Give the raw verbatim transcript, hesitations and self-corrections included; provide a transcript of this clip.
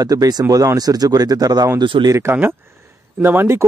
பார்த்து பேசும்போது அனுசரித்து குறைத்து தரதாக வந்து சொல்லியிருக்காங்க. இந்த வண்டி.